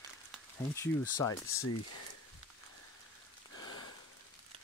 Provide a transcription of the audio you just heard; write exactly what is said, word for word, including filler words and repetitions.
Ain't you a sight to see?